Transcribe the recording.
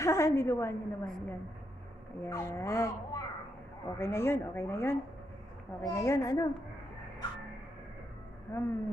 Niluwa niya naman yan. Ayan. Okay na yun, okay na yun. Okay na yun, ano?